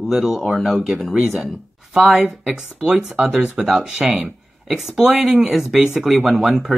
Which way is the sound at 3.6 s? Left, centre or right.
Centre.